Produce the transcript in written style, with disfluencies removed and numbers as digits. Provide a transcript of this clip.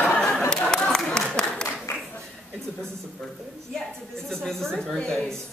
It's a business of birthdays? Yeah, it's a business of birthdays.